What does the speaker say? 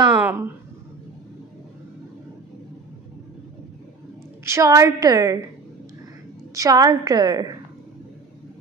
Charter, charter.